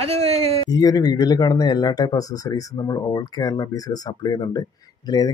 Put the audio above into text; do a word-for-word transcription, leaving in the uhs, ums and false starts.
ഈ ഒരു വീഡിയോയിൽ കാണുന്ന എല്ലാ ടൈപ്പ് അക്സസറീസും നമ്മൾ ഓൾ കേരള ബേസിൽ സപ്ലൈ ചെയ്യുന്നുണ്ട്. ഇതിലേതെങ്കിലും.